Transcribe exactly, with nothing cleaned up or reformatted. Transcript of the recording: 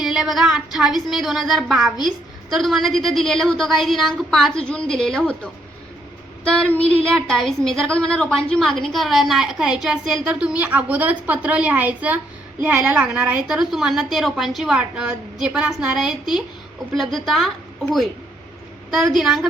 दिलेलं आहे बघा अठ्ठावीस मे दोन हजार बावीस. तर तुम्हाला तिथं दिलेलं होतं काही दिनांक पाच जून दिलेलं होतं, तर मी लिहिले अठ्ठावीस मे. जर का तुम्हाला रोपांची मागणी करा करायची असेल तर तुम्ही अगोदरच पत्र लिहायचं लिहायला लागणार आहे, तरच तुम्हाला ते रोपांची वाट जे पण असणार आहे ती उपलब्धता होईल. तर दिनांक.